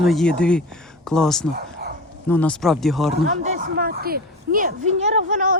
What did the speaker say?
Є, диви, класно. Ну, насправді гарно. Там десь мати. Ні, Венера вона.